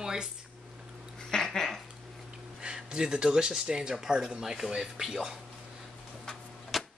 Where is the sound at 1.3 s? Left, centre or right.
Centre.